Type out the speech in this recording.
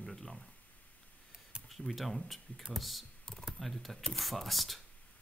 long. Actually, we don't, because I did that too fast.